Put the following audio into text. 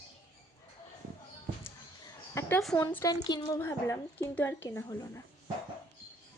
একটা phone stand কিনবো ভাবলাম, কিন্তু আর কেনা হলো না।